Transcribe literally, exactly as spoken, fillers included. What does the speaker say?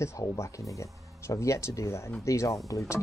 Hole back in again. So I've yet to do that, and these aren't glued together.